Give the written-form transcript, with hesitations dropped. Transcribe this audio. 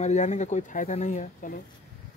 हमारे जाने का कोई फ़ायदा नहीं है। चलो।